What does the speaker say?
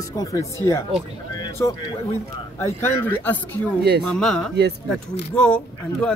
Conference here. Okay. So I kindly ask you, Mama, that we go and do.